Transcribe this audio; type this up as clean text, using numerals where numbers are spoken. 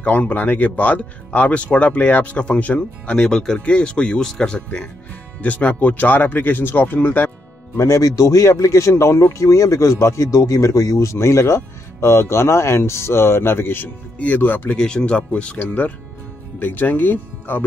Account बनाने के बाद आप इस Skoda play apps का फंक्शन अनेबल करके इसको यूज कर सकते हैं, जिसमें आपको 4 एप्लीकेशंस का ऑप्शन मिलता है। मैंने अभी 2 ही एप्लीकेशन डाउनलोड की हुई हैं because बाकी 2 की मेरे को यूज नहीं लगा, गाना एंड नेविगेशन। ये 2 एप्लीकेशंस आपको इसके अंदर दिख जाएंगी। अब।